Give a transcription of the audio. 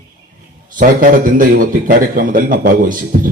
ಸಹಕಾರದಿಂದ ಇವತ್ತು ಈ ಕಾರ್ಯಕ್ರಮದಲ್ಲಿ ನಾವು ಭಾಗವಹಿಸಿದ್ದೀವಿ.